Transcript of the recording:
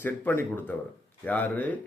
Set பண்ணி கொடுத்தவர் யாரு?